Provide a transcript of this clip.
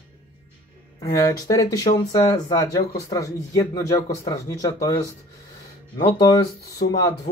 4000 za działko strażnicze, jedno działko strażnicze to jest, no to jest suma